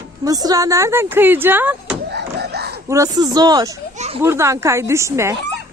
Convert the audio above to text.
Mısra nereden kayacaksın? Burası zor. Buradan kay, düşme.